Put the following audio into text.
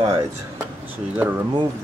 Sides. So you got to remove